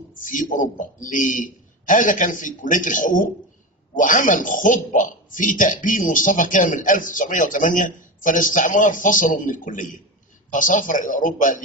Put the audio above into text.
في أوروبا. ليه؟ هذا كان في كلية الحقوق وعمل خطبة في تأبين مصطفى كامل 1908، فالاستعمار فصله من الكلية، فسافر إلى أوروبا.